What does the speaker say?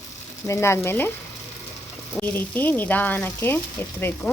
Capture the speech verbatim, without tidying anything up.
ಬೆಂದಾದಮೇಲೆ ಈ ರೀತಿ ನಿಧಾನಕ್ಕೆ ಎತ್ತಬೇಕು.